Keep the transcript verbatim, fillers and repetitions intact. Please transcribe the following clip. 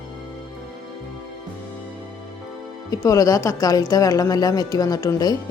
ഇപ്പോൾ ഇതാ തക്കാളിയിലത്തെ വെള്ളമെല്ലാം വറ്റി വന്നിട്ടുണ്ട്.